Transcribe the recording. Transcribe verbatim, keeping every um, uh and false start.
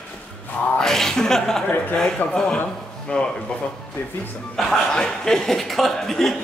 Ej, kan, kan jeg ikke komme foran ham? Nå, hvorfor? Det er fiser. Kan jeg godt lide.